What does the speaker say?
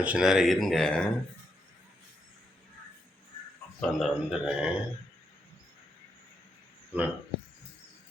கொஞ்ச நேரம் இருங்க, அப்போ அந்த வந்துடுறேன். என்ன?